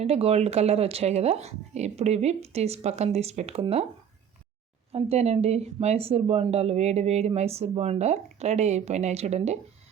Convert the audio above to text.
అంటే gold colour వచ్చాయి కదా. ఇప్పుడు ఇవి తీసి పక్కన తీసి పెట్టుకుందాం. అంతేనండి, మైసూర్ బోండాలు, వేడి వేడి మైసూర్ బోండాలు రెడీ అయిపోయినాయి చూడండి.